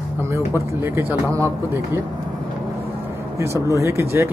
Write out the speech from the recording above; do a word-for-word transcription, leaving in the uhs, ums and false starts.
अब मैं ऊपर लेके चल रहा हूँ आपको, देखिए ये सब लोहे के जैक।